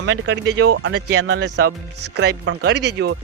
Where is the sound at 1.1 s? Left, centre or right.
Right.